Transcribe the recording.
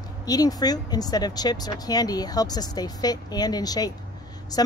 Eating fruit instead of chips or candy helps us stay fit and in shape. Some